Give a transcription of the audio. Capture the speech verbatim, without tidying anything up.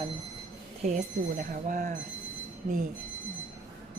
Test ดูนะคะว่า นี่